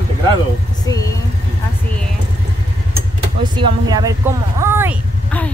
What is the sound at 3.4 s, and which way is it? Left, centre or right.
Speech, centre.